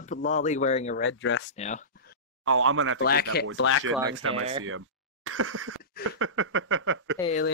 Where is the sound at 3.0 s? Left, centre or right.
Left.